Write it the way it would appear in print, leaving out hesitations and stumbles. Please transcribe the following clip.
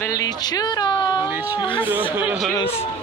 Beli churros. Beli churros.